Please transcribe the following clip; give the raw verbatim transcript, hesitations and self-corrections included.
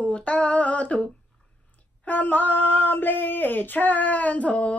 到土，哈忙不来穿错。